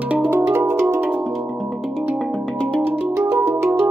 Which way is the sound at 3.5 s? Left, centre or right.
Right.